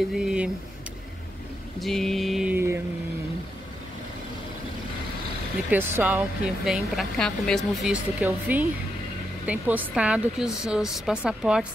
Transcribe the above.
De pessoal que vem pra cá com o mesmo visto que eu vim, tem postado que os passaportes.